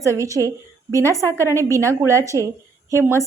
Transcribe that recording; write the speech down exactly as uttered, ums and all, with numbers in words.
चवीचे बिना साखर आणि बिना गुळाचे हे मस्त.